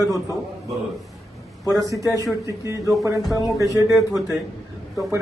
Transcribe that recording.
होतो. परिस्थिती अशी होती की जोपर्यंत मोठे शेठ येत होते तोपर्यंत.